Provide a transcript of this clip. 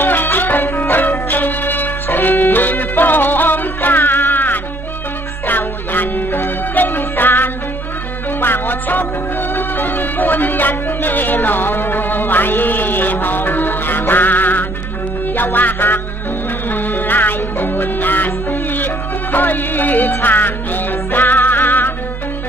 全面坊間受人擊散，話我衝冠人呢路為紅顏，又話行賴門啊，是驅拆散。